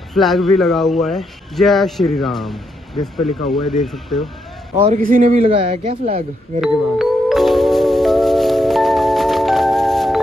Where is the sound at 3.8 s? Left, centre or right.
Centre.